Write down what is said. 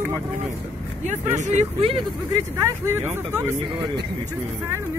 Мать ребенка. Я спрашиваю, их выведут? Вы говорите, да, их выведут с Я вам такое не автобуса. говорил, что их Что, выведут. специально? Мне